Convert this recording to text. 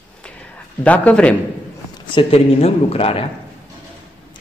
Dacă vrem să terminăm lucrarea,